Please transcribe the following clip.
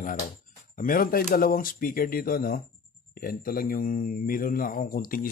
Araw. Meron tayong dalawang speaker dito, no? Yan, ito lang yung meron lang akong kunting.